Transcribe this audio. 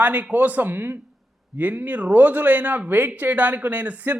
దానికోసం ఎన్ని రోజులైనా వెయిట్ చేయడానికి నేను సిద్ధం.